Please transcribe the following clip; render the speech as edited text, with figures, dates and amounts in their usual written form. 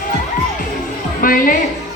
หมายเลข